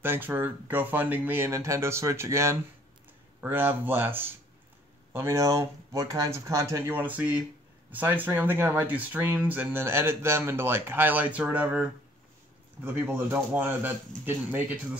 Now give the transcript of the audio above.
Thanks for GoFunding me and Nintendo Switch again. We're gonna have a blast. Let me know what kinds of content you want to see. Besides stream, I'm thinking I might do streams and then edit them into like highlights or whatever. For the people that don't want to, that didn't make it to the